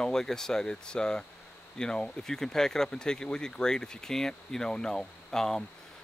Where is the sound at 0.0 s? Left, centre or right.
Centre.